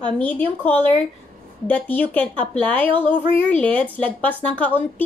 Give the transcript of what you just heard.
A medium color that you can apply all over your lids. Lagpas ng kaunti.